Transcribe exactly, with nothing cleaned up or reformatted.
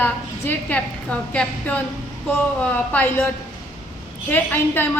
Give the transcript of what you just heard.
जे cap captain को pilot हे ऐन टायमाला.